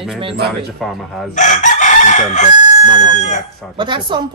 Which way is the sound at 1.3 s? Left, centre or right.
Left.